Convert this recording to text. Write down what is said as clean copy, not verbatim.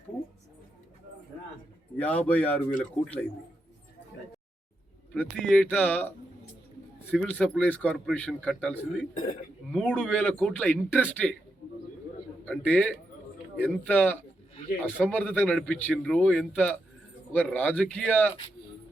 56,000 కోట్లు అయింది. ప్రతి ఏటా civil supplies corporation కట్టాల్సింది 3,000 కోట్ల ఇంట్రెస్టే. అంటే ఎంత అసమర్థత నడిపించిండ్రో, ఎంత ఒక రాజకీయ.